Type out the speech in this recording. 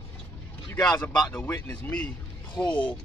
You guys are about to witness me pull